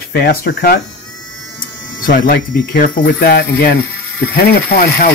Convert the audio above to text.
Faster cut. So I'd like to be careful with that. Again, depending upon how